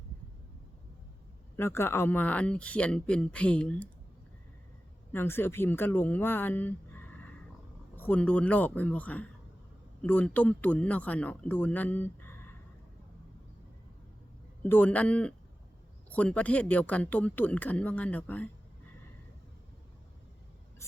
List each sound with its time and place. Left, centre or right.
1.5 s speech: centre
5.1 s speech: centre
14.6 s speech: centre